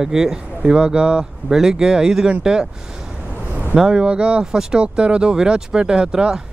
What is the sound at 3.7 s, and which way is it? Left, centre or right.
Speech, centre.